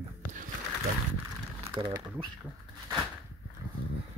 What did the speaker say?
Так, вторая подушечка.